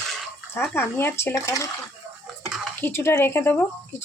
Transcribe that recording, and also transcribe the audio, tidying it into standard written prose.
থাক, আমি আর ছেলে খাবো তো, কিছুটা রেখে দেবো। কিছু।